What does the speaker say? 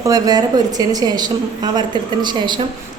വെവ്വേറെ പൊരിച്ചതിന് ശേഷം, ആ വറുത്തെടുത്തതിന് ശേഷം.